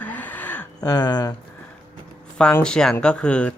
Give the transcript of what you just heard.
方向ก็คือ